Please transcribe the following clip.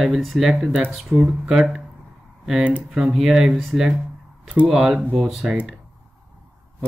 I will select the extrude cut, and from here I will select through all both side.